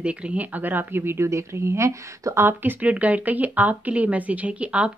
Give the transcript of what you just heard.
देख रही हैं, अगर आप ये वीडियो देख रही हैं तो आपके स्पिरिट गाइड का ये आपके लिए मैसेज है कि आप।